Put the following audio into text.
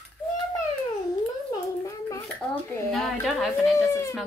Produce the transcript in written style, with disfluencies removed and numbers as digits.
Mama, Mama, Mama. Open. No, don't open it. Does it smell